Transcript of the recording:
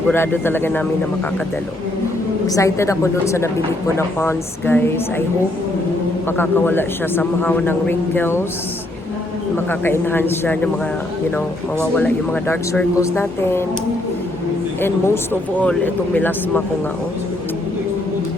Sigurado talaga namin na makakadalo. Excited ako dun sa nabili ko na Pond's, guys. I hope makakawala siya somehow ng wrinkles. Makaka-enhance siya ng mga, mawawala yung mga dark circles natin. And most of all, itong melasma ko nga, oh.